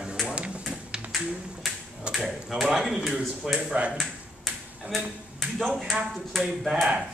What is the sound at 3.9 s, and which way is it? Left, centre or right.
Ping, centre.